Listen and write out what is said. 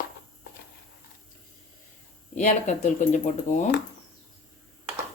ஏலக்காய் தூள் கொஞ்சம் போட்டுக்குவோம்.